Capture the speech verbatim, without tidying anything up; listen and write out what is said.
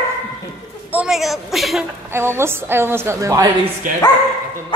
Oh my god. I almost, I almost got them. Why are they scared of it? I don't know.